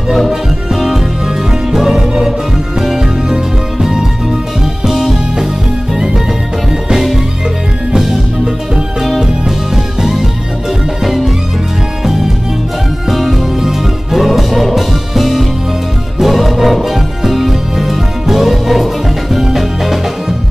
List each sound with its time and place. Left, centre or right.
0.3 s music: centre
7.9 s music: centre
11.1 s music: centre
13.1 s music: centre
16.6 s music: centre